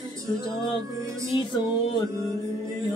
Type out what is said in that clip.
그저 그 미소를.